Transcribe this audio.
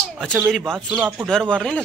अच्छा मेरी बात सुनो, आपको डर वर नहीं लगता?